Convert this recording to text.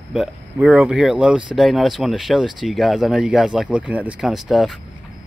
But we were over here at Lowe's today, and I just wanted to show this to you guys. I know you guys like looking at this kind of stuff.